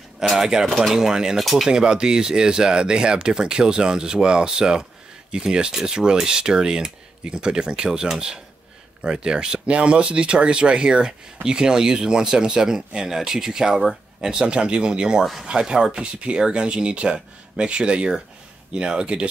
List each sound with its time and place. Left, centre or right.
0.2 s speech: centre
0.7 s speech: centre
0.9 s speech: centre
1.3 s speech: centre
1.7 s speech: centre